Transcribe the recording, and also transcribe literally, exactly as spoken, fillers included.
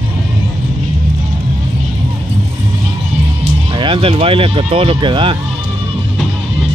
Ahí anda el baile con todo lo que da.